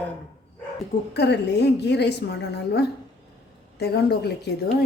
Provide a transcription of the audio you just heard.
ಕುಕ್ಕರಲ್ಲಿ ಗೀ ರೈಸ್ ಮಾಡೋಣ ಅಲ್ವಾ, ತಗೊಂಡೋಗ್ಲಿಕ್ಕೆ ಇದು.